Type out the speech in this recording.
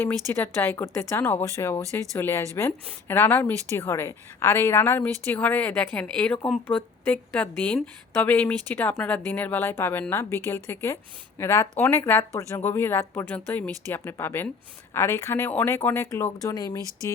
এই মিষ্টিটা ট্রাই করতে চান অবশ্যই অবশ্যই চলে আসবেন রানার মিষ্টি ঘরে। আর এই রানার মিষ্টি ঘরে দেখেন এইরকম প্রত্যেকটা দিন, তবে এই মিষ্টিটা আপনারা দিনের বেলায় পাবেন না, বিকেল থেকে রাত অনেক রাত পর্যন্ত, গভীর রাত পর্যন্ত এই মিষ্টি আপনি পাবেন। আর এখানে অনেক অনেক লোকজন এই মিষ্টি।